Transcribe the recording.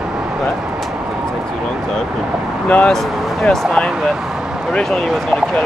What? Did it take too long to open? No, it was fine, but originally it was going to cut.